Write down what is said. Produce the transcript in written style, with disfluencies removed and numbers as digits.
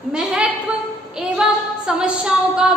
महत्व एवं समस्याओं का।